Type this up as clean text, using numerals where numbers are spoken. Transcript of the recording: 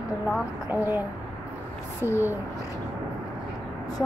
Block and then see.